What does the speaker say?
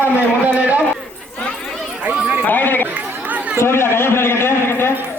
முதலிடம். சூர்யா கையை பின்னாடி கட்டு.